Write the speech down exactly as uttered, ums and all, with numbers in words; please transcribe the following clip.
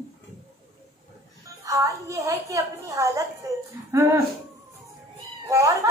हाल ये है कि अपनी हालत पे गौर।